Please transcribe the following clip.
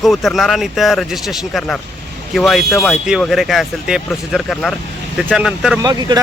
उतरणार आणि इथं रजिस्ट्रेशन करणार किंवा इथं माहिती वगैरे काय असेल ते प्रोसिजर करणार. त्याच्यानंतर मग इकडं.